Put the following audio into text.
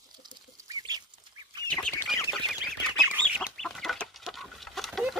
(no speech)